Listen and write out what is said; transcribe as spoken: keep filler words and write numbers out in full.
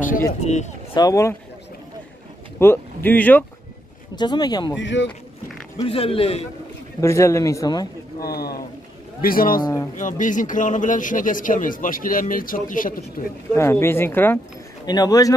Ketdik. Sog' bo'ling. Bu dvijok necha so'm ekan bu? Dvijok bir yuz ellik. bir yuz ellik ming so'm. Benzin, benzin krani bilan shunaqasi kam emas. Boshqa hamma chatda ishlatib turibdi. Ha, benzin kran. Ina bu.